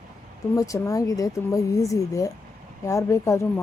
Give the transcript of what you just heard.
ತುಂಬ ಚೆನ್ನಾಗಿದೆ, ತುಂಬ ಈಸಿ ಇದೆ, ಯಾರು ಬೇಕಾದರೂ.